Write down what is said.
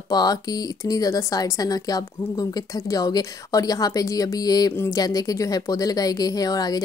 Park की इतनी ज़्यादा साइड्स है ना कि आप घूम घूम के थक जाओगे। और यहाँ पे जी अभी ये गेंदे के जो है पौधे लगाए गए हैं और आगे।